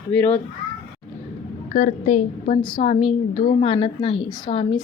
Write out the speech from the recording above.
विरोध करते पण स्वामी दुमानत नाही. स्वामी.